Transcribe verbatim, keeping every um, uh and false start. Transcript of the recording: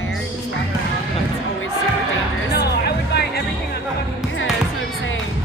And just walk around, but that's always super dangerous. No, I would buy everything on fucking Yeah, that's what I'm saying.